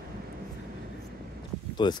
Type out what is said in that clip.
どうです